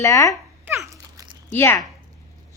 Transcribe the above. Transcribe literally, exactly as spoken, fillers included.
ला या.